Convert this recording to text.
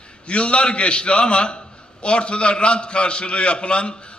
Yıllar geçti ama ortada rant karşılığı yapılan